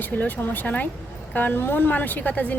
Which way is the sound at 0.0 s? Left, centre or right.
Left.